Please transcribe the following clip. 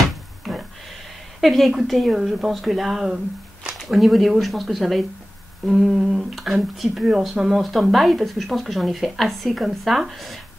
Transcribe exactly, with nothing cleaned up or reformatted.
Voilà. Eh bien écoutez, euh, je pense que là, euh, au niveau des hauls, je pense que ça va être hum, un petit peu en ce moment en stand-by parce que je pense que j'en ai fait assez comme ça.